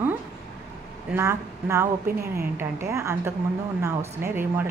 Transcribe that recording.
నా ఒపీనియన్ ఏంటంటే అంతకుముందు ఉన్న హౌస్ని రీమోడల్.